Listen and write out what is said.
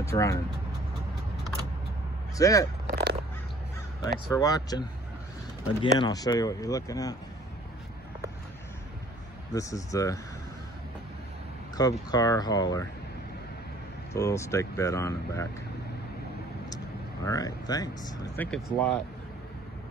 It's running. That's it. Thanks for watching. Again, I'll show you what you're looking at. This is the Cub Car Hauler. The little stake bed on the back. All right, thanks. I think it's lot